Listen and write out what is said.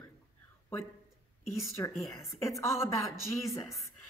What Easter is. It's all about Jesus.